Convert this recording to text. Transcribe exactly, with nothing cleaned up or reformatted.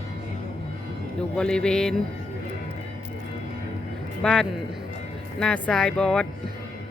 ดูบริเวณ บ้าน นาทรายบอด